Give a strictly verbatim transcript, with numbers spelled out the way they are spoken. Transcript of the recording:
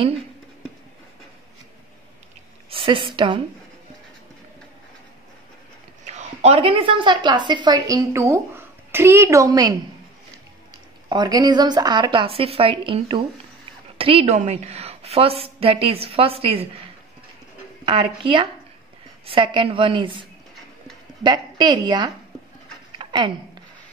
System. Organisms are classified into three domain. Organisms are classified into three domain. First, that is, first is Archaea, second one is bacteria and